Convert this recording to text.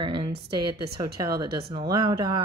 And stay at this hotel that doesn't allow dogs.